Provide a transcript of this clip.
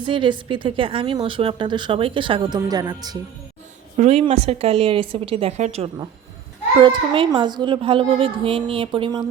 Recipe থেকে আমি মৌসুমী আপনাদের সবাইকে স্বাগতম জানাচ্ছি রুই মাছের কালিয়া রেসিপিটি দেখার জন্য। প্রথমেই মাছগুলো ভালোভাবে ধুয়ে নিয়ে পরিমাণ।